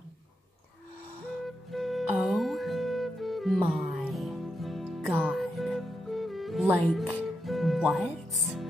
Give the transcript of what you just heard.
Oh my God. Like, what?